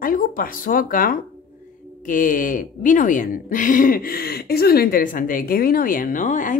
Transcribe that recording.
Algo pasó acá que vino bien. Eso es lo interesante, que vino bien, ¿no? Hay